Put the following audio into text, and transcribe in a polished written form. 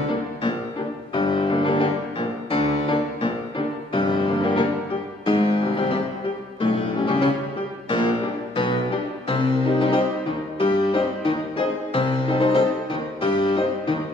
(no speech)